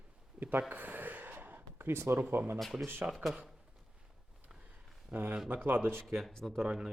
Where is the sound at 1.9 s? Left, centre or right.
Right.